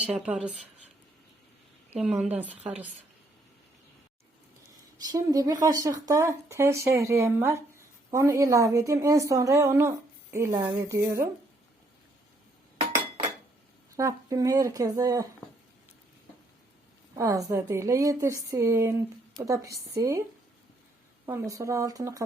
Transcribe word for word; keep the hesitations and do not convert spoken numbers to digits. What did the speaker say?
Yaparız. Limondan sıkarız. Şimdi bir kaşık da tel şehriyem var. Onu ilave edeyim. En sonra onu ilave ediyorum. Rabbim herkese ağız tadıyla yedirsin. Bu da pişsin. Ondan sonra altını